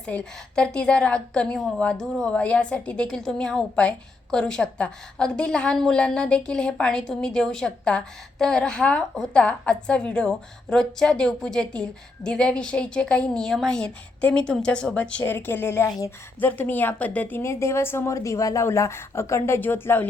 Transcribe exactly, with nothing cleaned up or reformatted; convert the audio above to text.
असेल तर तिचा राग कमी व्हावा, दूर व्हावा यासाठी देखील तुम्ही हा उपाय करू शकता. अगदी लहान मुलांना देखील हे पाणी तुम्ही देऊ शकता. तर हा होता आजचा व्हिडिओ. रोजच्या देवपूजेतील दिव्याविषयीचे काही नियम आहेत ते मी तुमच्यासोबत शेअर केलेले आहेत. जर तुम्ही या पद्धतीने देवासमोर दिवा लावला, अखंड ज्योत लावली.